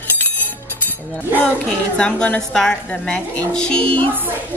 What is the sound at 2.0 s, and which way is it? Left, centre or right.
A woman's voice, centre.